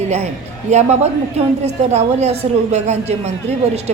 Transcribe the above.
आहे. याबाबत मुख्यमंत्री स्तरावर या सर्व विभागांचे मंत्री, वरिष्ठ.